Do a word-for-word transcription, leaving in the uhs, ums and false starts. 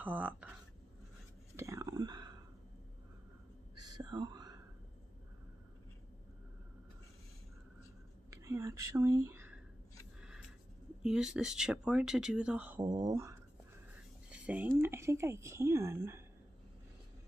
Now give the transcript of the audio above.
Top down. So can I actually use this chipboard to do the whole thing? I think I can.